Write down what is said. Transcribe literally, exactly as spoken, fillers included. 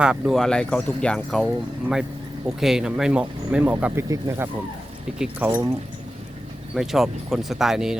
าพดูอะไรเขาทุกอย่างเขาไม่โอเคนะไม่เหมาะไม่เหมาะกับพี่กิ๊กนะครับผมพี่กิ๊กเขา ไม่ชอบคนสไตล์นี้